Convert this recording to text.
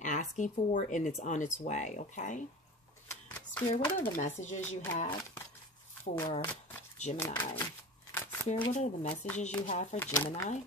Asking for, and it's on its way, okay? Spirit, what are the messages you have for Gemini? Spirit, what are the messages you have for Gemini?